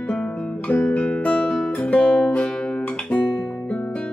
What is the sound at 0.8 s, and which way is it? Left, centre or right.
Music, left.